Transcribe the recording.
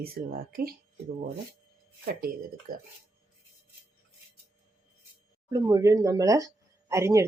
പീസുകളാക്കി ഇതുപോലെ കട്ട് ചെയ്തെടുക്കുക. മുഴുവൻ നമ്മൾ അരിഞ്ഞെടുത്ത്.